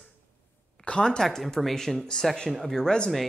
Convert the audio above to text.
Contact information section of your resume.